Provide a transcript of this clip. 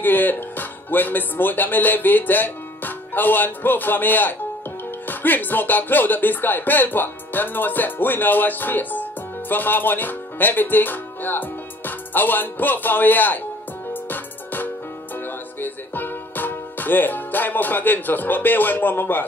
Grade. When me smoke that me levitate. I want puff on me eye. Grim smoke a cloud up the sky. Pelpa. Them know say we no wash face. For my money, everything. Yeah. I want puff on me eye. You want to squeeze it? Yeah, time up against us, but bear one more, my boss.